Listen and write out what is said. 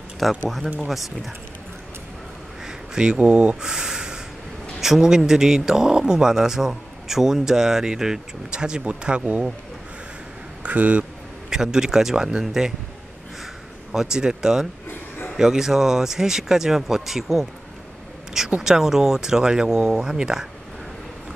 없다고 하는 것 같습니다. 그리고 중국인들이 너무 많아서 좋은 자리를 좀 차지 못하고 그 변두리까지 왔는데, 어찌됐든 여기서 3시까지만 버티고 출국장으로 들어가려고 합니다.